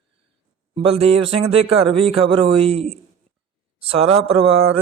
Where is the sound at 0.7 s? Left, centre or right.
Right.